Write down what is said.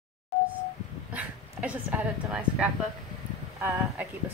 I just added to my scrapbook. I keep a